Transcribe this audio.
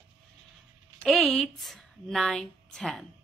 8, 9, 10.